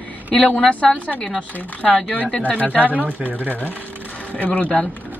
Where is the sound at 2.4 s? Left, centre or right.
Left.